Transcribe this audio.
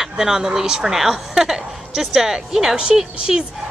Than on the leash for now. Just, you know, she's